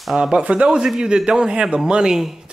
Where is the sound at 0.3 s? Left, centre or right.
Centre.